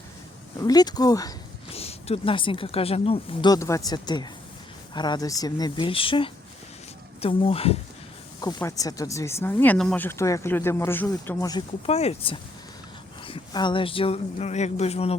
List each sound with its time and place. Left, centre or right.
0.6 s speech: centre
11.9 s speech: left